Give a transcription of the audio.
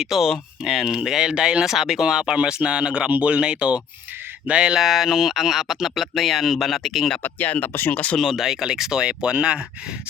Ito. Ayan, dahil nasabi ko mga farmers na nagrambol na ito. Dahil nung ang apat na plat na yan, Banatiking dapat yan. Tapos yung kasunod ay Calixto F1 na.